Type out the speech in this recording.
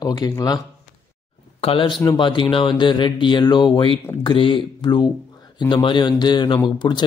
ஓகேங்களா? கலர்ஸ்னு பார்த்தீங்கன்னா வந்து red, yellow, white, grey, blue இந்த மாதிரி வந்து நமக்கு பிடிச்ச.